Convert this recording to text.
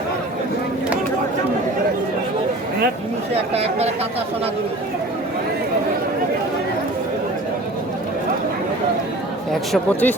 জিনিসে একটা একবারে কাঁচা সোনা জিনিস। 125।